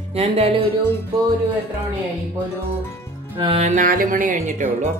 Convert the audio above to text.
ഞാൻ എന്തായാലും ഇപ്പോൾ ഒരു എത്ര മണിയായി, ഇപ്പോൾ ഒരു 4 മണി കഴിഞ്ഞിട്ടേ ഉള്ളൂ.